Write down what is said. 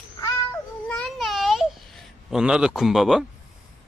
Aa, bunlar ne? Onlar da kum baba.